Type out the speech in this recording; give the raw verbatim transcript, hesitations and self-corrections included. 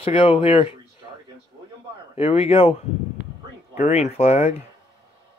To go here. Here we go. Green flag.